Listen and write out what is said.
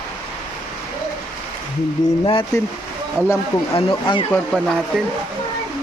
Hindi natin alam kung ano ang kwan pa natin.